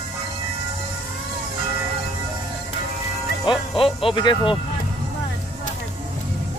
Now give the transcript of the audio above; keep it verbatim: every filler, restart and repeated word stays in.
Oh, oh, oh, be careful.